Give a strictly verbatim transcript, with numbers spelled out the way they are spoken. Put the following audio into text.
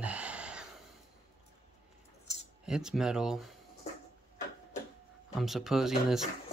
It's metal. I'm supposing this